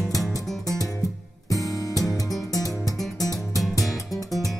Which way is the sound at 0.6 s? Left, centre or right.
Left.